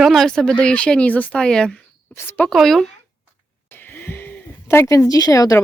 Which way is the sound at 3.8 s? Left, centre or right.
Left.